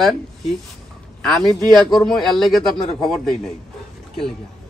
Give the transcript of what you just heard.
কি? আমি বিয়া করবো এর লেগে তো আপনার খবর দেই নাই। কে লেগে?